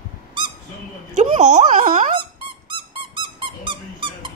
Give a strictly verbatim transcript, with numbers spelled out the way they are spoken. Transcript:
Chúng mổ rồi hả?